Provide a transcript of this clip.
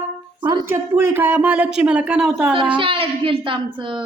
आमच्यात पोळी खाया महालक्ष्मीला का नव्हता आला? सर शाळेत गेलत आमचं.